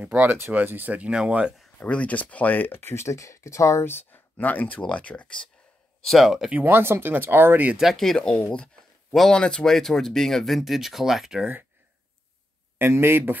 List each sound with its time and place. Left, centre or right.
0.0 s speech: right
1.8 s speech: centre
6.0 s speech: centre
6.6 s speech: right
7.7 s speech: centre
12.7 s speech: right